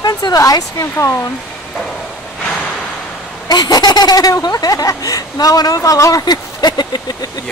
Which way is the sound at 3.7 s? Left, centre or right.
Left.